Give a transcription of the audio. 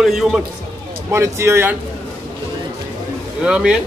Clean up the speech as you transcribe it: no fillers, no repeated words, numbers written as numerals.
Only humanitarian. You know what I mean?